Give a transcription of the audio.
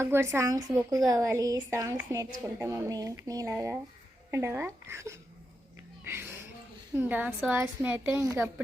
నాకు కూడా songs book కావాలి, సాంగ్స్ నేర్చుకుంటా మమ్మీ నీలాగా అంటావా? ఇంకా సుహాసిని అయితే ఇంకా.